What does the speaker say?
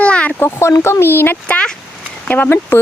ลาดกว่าคนก็มีนะจ๊ะ แต่ว่ามันเป